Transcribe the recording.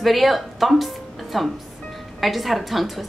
Video, thumps, thumps. I just had a tongue twister.